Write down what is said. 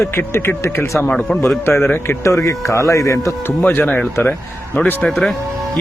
ಕೆಟ್ಟ ಕೆಟ್ಟ ಕೆಲಸ ಮಾಡ್ಕೊಂಡು ಬದುಕ್ತಾ ಇದ್ದಾರೆ. ಕೆಟ್ಟವರಿಗೆ ಕಾಲ ಇದೆ ಅಂತ ತುಂಬಾ ಜನ ಹೇಳ್ತಾರೆ. ನೋಡಿ ಸ್ನೇಹಿತರೆ.